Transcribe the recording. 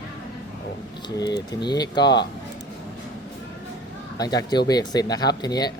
โอเค ทีนี้ก็ หลังจาก jailbreak เสร็จนะครับ ทีนี้